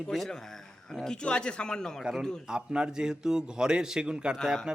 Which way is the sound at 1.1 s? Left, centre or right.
Centre.